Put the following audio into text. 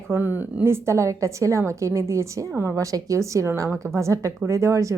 এখন নিচতলার একটা ছেলে আমাকে এনে দিয়েছে, আমার বাসায় কেউ ছিল না আমাকে বাজারটা করে দেওয়ার জন্য।